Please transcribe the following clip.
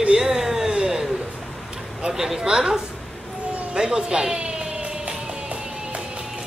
Bien. Ok, mis manos. Ven con Sky.